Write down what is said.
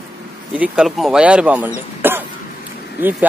ఇది కలుపు వయారి బామ్ అండి. ఈ.